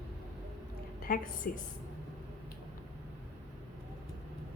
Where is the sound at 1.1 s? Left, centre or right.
Left.